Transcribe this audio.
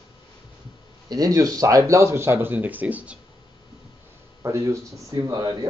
He didn't use CyBlouse because CyBlouse didn't exist, but he used similar ideas.